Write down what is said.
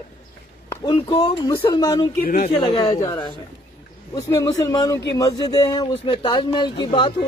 उनको मुसलमानों के पीछे लगाया जा रहा है। उसमें मुसलमानों की मस्जिदें हैं, उसमें ताजमहल की बात हो।